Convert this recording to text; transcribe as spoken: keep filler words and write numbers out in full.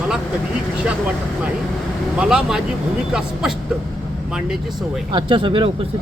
मला कधीही विषाद वाटत नाही. मला माझी भूमिका स्पष्ट मांडण्याची सवय आहे. आजच्या सभेला उपस्थित.